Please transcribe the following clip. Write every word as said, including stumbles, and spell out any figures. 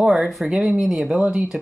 Lord, for giving me the ability to